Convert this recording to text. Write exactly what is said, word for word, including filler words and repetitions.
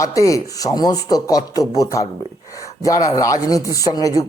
হাতে সমস্ত কর্তব্য থাকবে। যারা রাজনীতির সঙ্গে যুক্ত।